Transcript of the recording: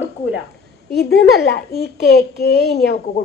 കൊടുക്കൂല. ഇത് എന്നല്ല, ഈ കേക്കേ ഇനി അവക്ക്.